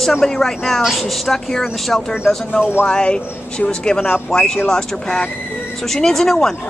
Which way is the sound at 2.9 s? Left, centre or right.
Centre.